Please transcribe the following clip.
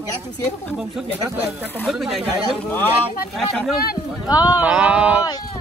Gác chút xíu. Công sức vậy cho con đức nó dài dài chút. Một, hai, cầm vô. Một.